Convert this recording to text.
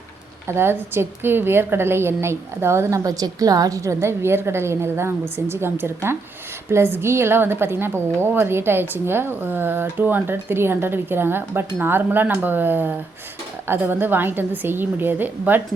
அதாவது செக்கு வேர்க்கடலை எண்ணெய், அதாவது நம்ம செக்கில் ஆட்டிட்டு வந்த வேர்க்கடலை எண்ணெயில் தான் உங்களுக்கு செஞ்சு காமிச்சிருக்கேன். ப்ளஸ் கீ எல்லாம் வந்து பார்த்திங்கன்னா இப்போ ஓவர் ரேட் ஆயிடுச்சுங்க. 200 300 விற்கிறாங்க. பட் நார்மலாக நம்ம அதை வந்து வாங்கிட்டு வந்து செய்ய முடியாது. பட்.